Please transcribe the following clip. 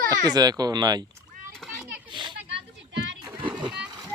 আর কিছু এখন নাই।